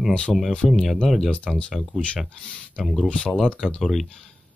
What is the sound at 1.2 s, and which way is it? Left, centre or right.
Speech, left.